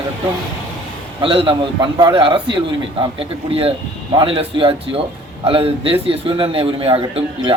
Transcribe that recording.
ஆகட்டும் அல்லது நமது பண்பாடு, அரசியல் உரிமை, நாம் கேட்கக்கூடிய மாநில சுயாட்சியோ அல்லது தேசிய சுயநிர்ணய உரிமையாகட்டும், இவை.